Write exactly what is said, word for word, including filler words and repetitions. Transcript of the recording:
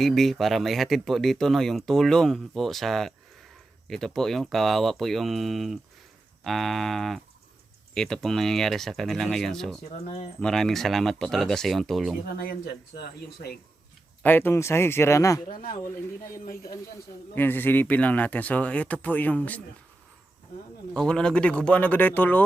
T V para maihatid po dito, no, yung tulong po sa ito po, yung kawawa po yung ah, ito pong nangyayari sa kanila ngayon. So Sira na, maraming salamat po talaga sa iyong tulong. Sira na yan dyan sa yung sahig. Ay, itong sahig sira na. Sira na, wala, hindi na yan mahigaan dyan sa loob. Yan, sisilipin lang natin. So ito po yung Ano na? Oh, wala na gud, guba na gud tol.